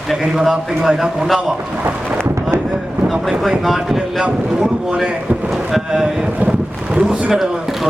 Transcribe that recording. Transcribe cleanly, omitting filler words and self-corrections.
ലഹരി പദാർത്ഥങ്ങൾ അതിനകത്ത് ഉണ്ടാവാം. അതായത് നമ്മളിപ്പോൾ ഈ നാട്ടിലെല്ലാം ഊണ് പോലെ ജ്യൂസ് കടകൾ.